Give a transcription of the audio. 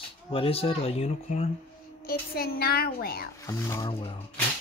What is it? A unicorn? It's a narwhal. A narwhal.